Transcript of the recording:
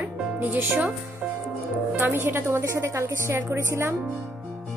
নিজস্ব। তো আমি সেটা তোমাদের সাথে কালকে শেয়ার করেছিলাম।